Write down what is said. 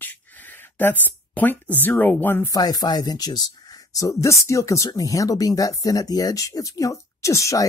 That's 0.0155 inches. So this steel can certainly handle being that thin at the edge. It's, you know, just shy